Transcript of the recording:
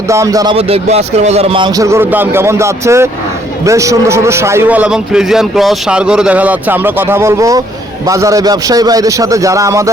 দাম জানাবো, দেখবো আজকের বাজার মাংসের গরুর দাম কেমন যাচ্ছে। বেশ সুন্দর সুন্দর সাইওয়াল এবং ফ্রিজিয়ান ক্রস ষাঁড় গরু দেখা যাচ্ছে। আমরা কথা বলবো বাজারে ব্যবসায়ী ভাইদের সাথে যারা আমাদের।